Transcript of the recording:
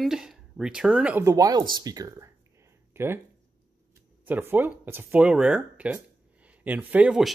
Return of the Wildspeaker. Okay. Is that a foil? That's a foil rare. Okay. And Fae of Wishes.